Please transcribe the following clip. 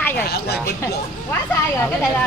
Rồi. Quá sai rồi, cái này là.